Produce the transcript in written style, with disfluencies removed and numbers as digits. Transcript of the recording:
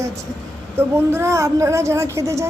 যাচ্ছে। তো বন্ধুরা, আপনারা যারা খেতে চান।